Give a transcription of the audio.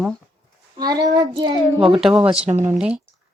6వ అధ్యాయము 1వ వచనం నుండి.